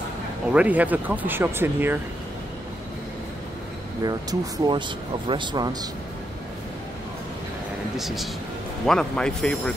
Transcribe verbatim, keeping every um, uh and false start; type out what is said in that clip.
Already have the coffee shops in here. There are two floors of restaurants. And this is one of my favorite.